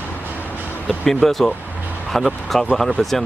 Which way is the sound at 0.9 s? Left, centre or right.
Centre.